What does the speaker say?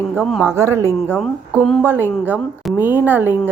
மகரலிங்கம், கும்பலிங்கம், மீனலிங்கம்.